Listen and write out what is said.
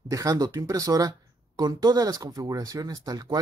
Dejando tu impresora con todas las configuraciones tal cual.